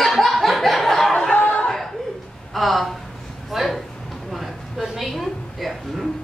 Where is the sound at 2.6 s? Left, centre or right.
Centre.